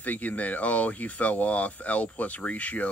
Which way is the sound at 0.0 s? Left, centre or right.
Left.